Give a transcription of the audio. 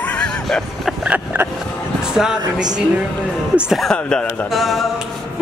Stop, you're making me nervous. Stop, I'm done, I'm done.